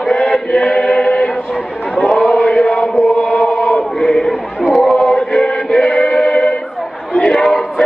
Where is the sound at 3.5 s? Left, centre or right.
Left.